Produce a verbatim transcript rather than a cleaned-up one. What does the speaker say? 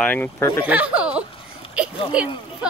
Perfectly? No.